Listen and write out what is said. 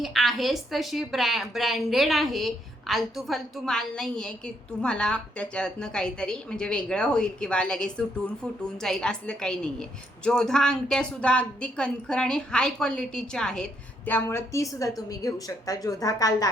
आहेच तशी ब्रँडेड आहे, आलतू फालतू माल नाही आहे की तुम्हाला त्याच्यातनं काहीतरी म्हणजे वेगळं होईल किंवा लगेच तुटून फुटून जाईल, असलं काही नाही आहे. जोधा अंगठ्यासुद्धा अगदी कणखर आणि हाय क्वालिटीच्या आहेत, त्यामुळं तीसुद्धा तुम्ही घेऊ शकता. जोधा काल.